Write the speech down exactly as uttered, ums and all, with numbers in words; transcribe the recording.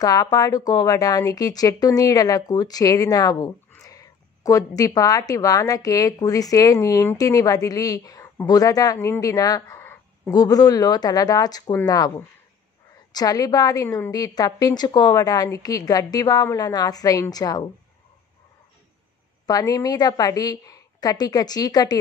కాపాడుకోవడానికి చెట్టు నీడలకు చేరినావు. కొద్దిపాటి వానకే కురిసే నీ ఇంటిని వదిలి బురద నిండిన గుబురుల్లో తలదాచుకున్నావు. చలిబారి నుండి తప్పించుకోవడానికి గడ్డివాములను ఆశ్రయించావు. పని మీద పడి కటిక చీకటి.